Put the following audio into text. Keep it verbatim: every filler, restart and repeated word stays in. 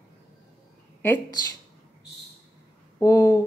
H O.